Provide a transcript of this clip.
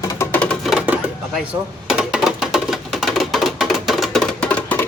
Tayo pa guys, oh. Tayo pa.